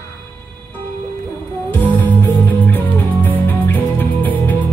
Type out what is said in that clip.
(no speech)